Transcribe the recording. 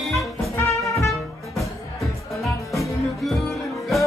And I'm feeling a good little girl.